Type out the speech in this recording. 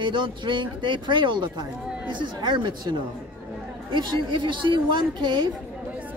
They don't drink, they pray all the time. This is hermits. If you see one cave,